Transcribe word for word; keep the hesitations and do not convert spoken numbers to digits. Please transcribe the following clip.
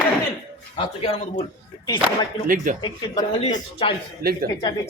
हाँ, तो क्या मत बोल। तीस रुपए किलो। लिख दे। इक्कीस, बत्तीस, चालीस। लिख दे। इक्कीस, चालीस।